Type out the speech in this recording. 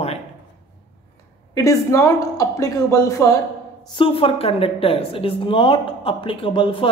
It is not applicable for superconductors. It is not applicable for